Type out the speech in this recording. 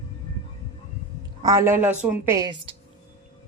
आलं लसूण पेस्ट.